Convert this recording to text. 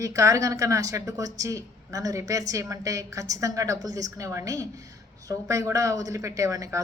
ఈ కారు కనుక నా షెడ్డుకు వచ్చి నన్ను రిపేర్ చేయమంటే ఖచ్చితంగా డబ్బులు తీసుకునేవాడిని, రూపాయి కూడా వదిలిపెట్టేవాడిని కాదు.